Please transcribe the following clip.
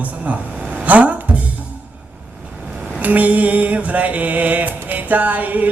สักหน่อย ฮะ มีพระเอกในใจ